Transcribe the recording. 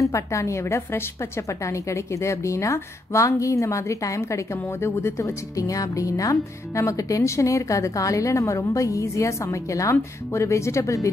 பட்டாணியை விட ஃப்ரெஷ் பச்சை பட்டாணி கிடைக்கிது அப்படின்னா வாங்கி இந்த மாதிரி டைம் கிடைக்கும் போது உதுத்து வச்சுக்கிட்டீங்க அப்படின்னா நமக்கு டென்ஷனே இருக்காது. காலையில் நம்ம ரொம்ப ஈஸியாக சமைக்கலாம். ஒரு வெஜிடபிள்.